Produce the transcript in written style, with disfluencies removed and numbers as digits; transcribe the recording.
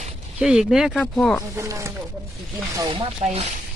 เคลียร์อีกแน่ค่ะพ่อ เพิ่นนั่งเพิ่นสิกินข้าวมาไป